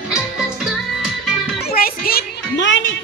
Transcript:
Prize gift, money.